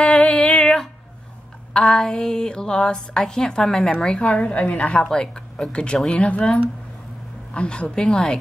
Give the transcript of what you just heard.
I can't find my memory card. I mean, I have like a gajillion of them. I'm hoping like